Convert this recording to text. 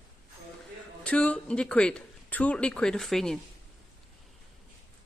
Too liquid filling.